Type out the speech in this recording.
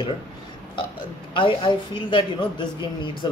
I feel that this game needs a